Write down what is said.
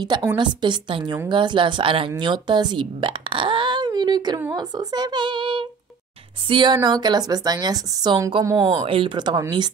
Unas pestañongas, las arañotas y ¡ah! Miren qué hermoso se ve. Sí o no que las pestañas son como el protagonista.